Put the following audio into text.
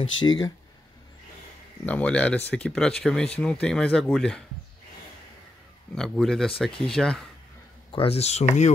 Antiga. Dá uma olhada, essa aqui praticamente não tem mais agulha. A agulha dessa aqui já quase sumiu.